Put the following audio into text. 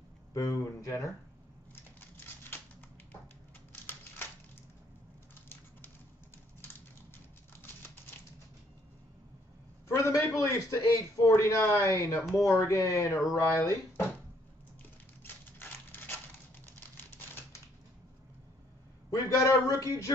Boone Jenner. For the Maple Leafs to 849, Morgan Rielly. We've got our rookie